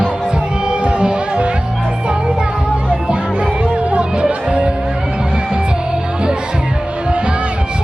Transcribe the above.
แสงดาวก็อยากไม่รักตัวเอง เธอคือฉัน